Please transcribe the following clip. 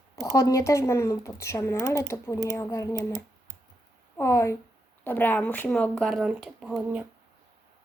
Pochodnie też będą potrzebne, ale to później ogarniemy. Oj, dobra, musimy ogarnąć te pochodnie.